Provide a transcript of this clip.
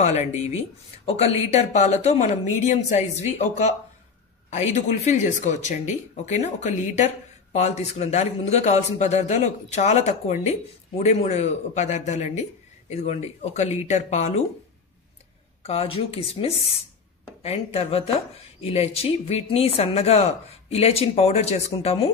పాలండి ఇవి. 1 లీటర్ పాలతో మనం మీడియం సైజ్వి ఒక 5 కుల్ఫీలు చేసుకోవచ్చండి. ఓకేనా? 1 లీటర్ పాలు తీసుకున్నాం. దానికి ముందుగా కావాల్సిన పదార్థాలు చాలా తక్కువ అండి, మూడే మూడు పదార్థాలండి. ఇదిగోండి, 1 లీటర్ పాలు, కాజు, కిస్మిస్ అండ్ తర్వాత ఇలైచి. వీటిని సన్నగా ఇలైచిని పౌడర్ చేసుకుంటాము.